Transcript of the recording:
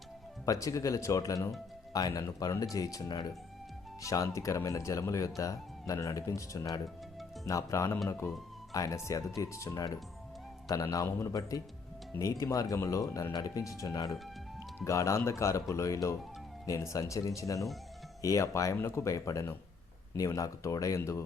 పచ్చిక గల చోట్లను ఆయన నన్ను పరుండజేయుచున్నాడు. శాంతికరమైన జలముల యొద్ద నన్ను నడిపించుచున్నాడు. నా ప్రాణమునకు ఆయన సేద తీర్చుచున్నాడు. తన నామమును బట్టి నీతి మార్గములో నన్ను నడిపించుచున్నాడు. గాఢాంధకారపు లోయలో నేను సంచరించినను ఏ అపాయమునకు భయపడను. నీవు నాకు తోడయుందువు.